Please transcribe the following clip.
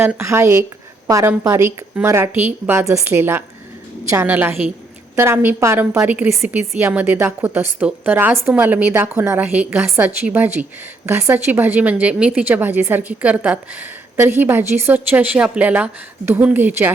हा एक पारंपरिक मराठी बाज असलेला चॅनल आहे. तर आम्ही पारंपरिक रेसिपीज यामध्ये दाखवत असतो. तर आज तुम्हाला मी दाखवणार आहे घासाची भाजी. घासाची भाजी म्हणजे मेथीच्या भाजीसारखी करतात. तर ही भाजी स्वच्छ अशी आपल्याला धुवून घ्यायची आहे.